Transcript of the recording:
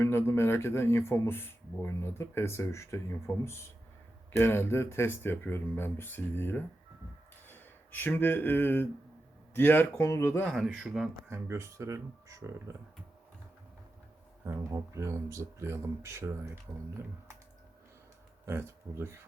Oyunun adını merak eden Infamous bu oyunun adı. PS3'te Infamous. Genelde test yapıyorum ben bu CD ile. Şimdi diğer konuda da hani şuradan hem gösterelim şöyle. Hem hoplayalım, zıplayalım, bir şeyler yapalım, değil mi? Evet, buradaki.